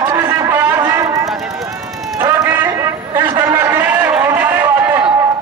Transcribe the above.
लक्ष्मी सिंह पवार जी, जो कि इस दंगल की भूमिका निभाते हैं।